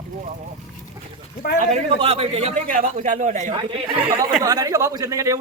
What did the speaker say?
આગળ બાપુ, આ ભાઈ એમ નહીં કે બાપુ ચાલો ડાયો. બાપુ તો આગળ બાપુ છે.